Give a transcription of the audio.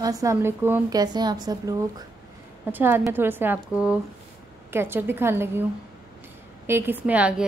अस्सलाम वालेकुम, कैसे हैं आप सब लोग। अच्छा, आज मैं थोड़े से आपको कैचर दिखाने लगी हूँ। एक इसमें आ गया।